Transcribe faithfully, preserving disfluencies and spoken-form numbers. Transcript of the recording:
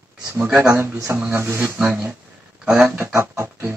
Semoga kalian bisa mengambil hikmahnya. Kalian tetap optimis.